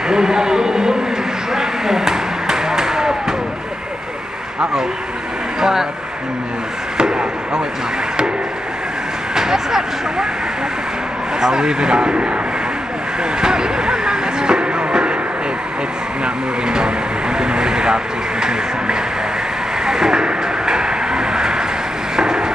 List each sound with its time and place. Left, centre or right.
0.1 s a man's voice: right
1.5 s a sound: centre
5.6 s speech: centre
7.0 s chop: right
9.3 s speech: centre
11.4 s a man's voice: right
13.4 s speech: right
16.6 s speech: right
19.9 s vehicle: right
22.1 s wood: right